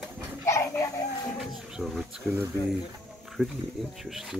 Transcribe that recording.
So it's going to be pretty interesting.